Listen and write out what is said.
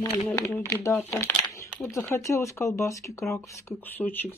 Нормальная вроде дата. Вот захотелось колбаски краковской кусочек.